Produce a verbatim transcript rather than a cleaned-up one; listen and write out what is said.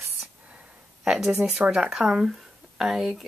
At Disney Store dot com. I